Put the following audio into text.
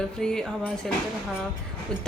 Free हवा असेल तर हा.